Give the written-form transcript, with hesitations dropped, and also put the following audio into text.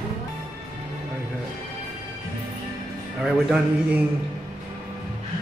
Very good. All right, we're done eating.